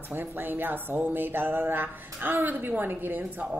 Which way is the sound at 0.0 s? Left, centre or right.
Right.